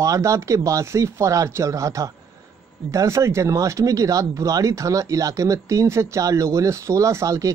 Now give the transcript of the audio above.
वारदात के बाद से ही फरार चल रहा था। दरअसल जन्माष्टमी की रात बुराड़ी थाना इलाके में 3 से 4 लोगों ने 16 साल के।